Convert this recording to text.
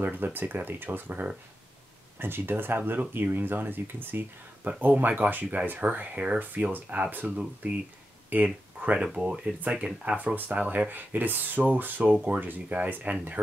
Lipstick that they chose for her. And she does have little earrings on, as you can see. But oh my gosh, you guys, her hair feels absolutely incredible. It's like an afro style hair. It is so, so gorgeous, you guys. And her